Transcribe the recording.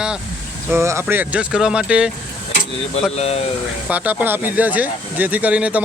આપણે એડજસ્ટ કરવા માટે પાટા પણ આપી દીધા છે, જેથી કરીને.